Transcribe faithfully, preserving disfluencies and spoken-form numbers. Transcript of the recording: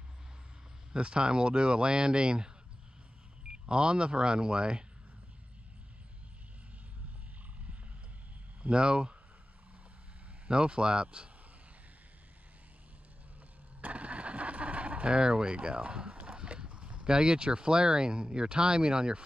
This time we'll do a landing on the runway. No, no flaps. There we go. Gotta get your flaring, your timing on your